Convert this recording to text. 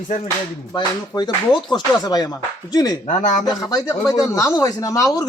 বিচার মিটাই দিমু। ভাই, আমি কইতে বহুত কষ্ট আছে ভাই আমার, বুঝছো নি? না, না, আমরা খাবাইতে খাবাইতে নামও পাইছি না, মাওর।